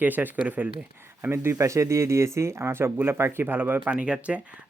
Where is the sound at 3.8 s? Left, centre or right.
Right.